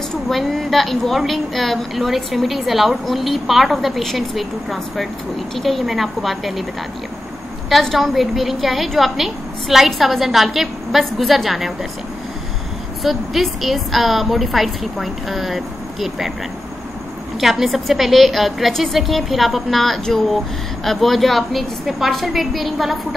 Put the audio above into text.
To when the involved lower extremity is allowed only part of the patient's weight to transfer through it. ठीक है, ये मैंने आपको बात पहले बता दी है। Touch down weight bearing क्या है, जो आपने स्लाइड सा वजन डाल के बस गुजर जाना है उधर से। So this is modified 3 point gait pattern कि आपने सबसे पहले क्रचेस रखे हैं, फिर आप अपना जो वो जो आपने जिसमें partial weight bearing वाला फुट।